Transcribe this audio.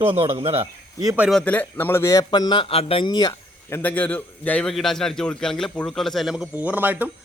വന്നു തുടങ്ങും കേട്ടാ. ഈ പരുവത്തിൽ നമ്മൾ വേപ്പെണ്ണ അടങ്ങിയ എന്തെങ്കിലും ഒരു ജൈവ കീടനാശിനി അടിച്ചു കൊടുക്കുകയാണെങ്കിൽ പുഴുക്കളുടെ ശല്യം നമുക്ക് പൂർണ്ണമായിട്ടും.